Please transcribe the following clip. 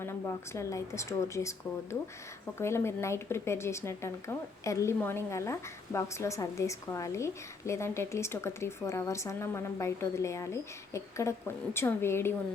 మనం బాక్స్లలో అయితే స్టోర్ చేసుకోవద్దు. ఒకవేళ మీరు నైట్ ప్రిపేర్ చేసినట్టు అనుకో, ఎర్లీ మార్నింగ్ అలా బాక్స్లో సర్దేసుకోవాలి. లేదంటే అట్లీస్ట్ ఒక 3-4 అవర్స్ అన్నా మనం బయట వదిలేయాలి. ఎక్కడ కొంచెం వేడి ఉన్న.